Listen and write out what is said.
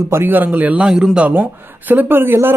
பரிகாரங்கள் எல்லாம் இருந்தாலும் சில பேருக்கு எல்லாரும்.